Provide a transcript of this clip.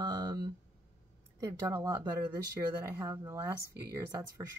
They've done a lot better this year than I have in the last few years, that's for sure.